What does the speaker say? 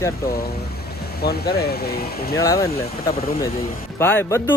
તો ફોન કરે ભાઈ, મેળ આવે ને એટલે ફટાફટ રૂમે જઈએ. ભાઈ, બધું.